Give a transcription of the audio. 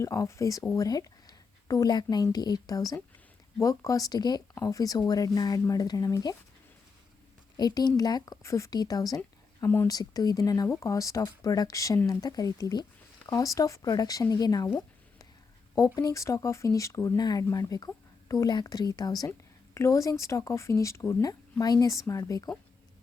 Office overhead 2,98,000. Work ಕಾಸ್ಟಿಗೆ office over ಹೆಡ್ನ add ಮಾಡಿದ್ರೆ ನಮಗೆ 18,50,000 amount ಸಿಕ್ತು. ಇದನ್ನು ನಾವು cost of production ಅಂತ ಕರಿತೀವಿ. ಕಾಸ್ಟ್ ಆಫ್ ಪ್ರೊಡಕ್ಷನ್ನಿಗೆ ನಾವು opening stock of finished ಗೂಡ್ನ add ಮಾಡಬೇಕು, 2,03,000. Closing stock of finished ಗೂಡ್ನ minus ಮಾಡಬೇಕು.